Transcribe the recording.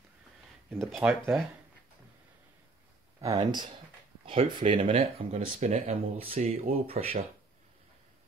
In the pipe there, and hopefully in a minute I'm going to spin it and we'll see oil pressure.